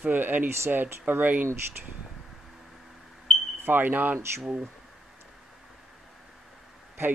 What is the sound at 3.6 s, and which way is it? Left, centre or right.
Speech, right.